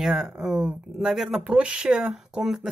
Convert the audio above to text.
Наверное, проще комнатных.